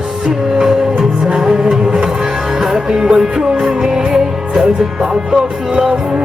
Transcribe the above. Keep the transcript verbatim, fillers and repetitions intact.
เชื่อใจ หากในวันพรุ่งนี้เธอจะตอบตกลง